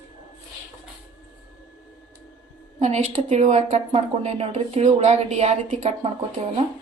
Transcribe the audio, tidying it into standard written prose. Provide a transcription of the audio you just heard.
ನಾನು ಎಷ್ಟು ತೆಳುವಾಗಿ ಕಟ್ ಮಾಡ್ಕೊಂಡೆ ನೋಡ್ರಿ. ತಿಳು ಉಳ್ಳಾಗಡ್ಡಿ ಯಾವ ರೀತಿ ಕಟ್ ಮಾಡ್ಕೋತೇವಲ್ಲ.